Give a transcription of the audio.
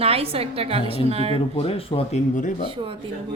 Nice একটা collection. এন্টিকের উপরে 3.25 ভরি বা 3.25।